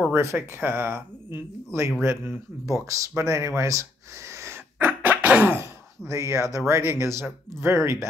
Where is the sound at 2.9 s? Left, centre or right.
Right.